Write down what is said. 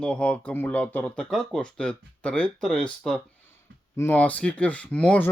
Акумулятора така коштує 3300. Ну а скільки ж може?